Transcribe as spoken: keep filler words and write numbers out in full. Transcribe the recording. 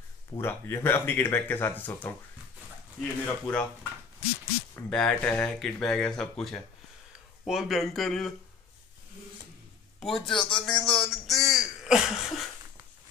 पूरा। ये मैं अपनी किट बैग के साथ ही सोता हूँ। ये मेरा पूरा बैट है, किट बैग है, सब कुछ है। बहुत भयंकर है, बहुत ज़्यादा नींद आ रही थी।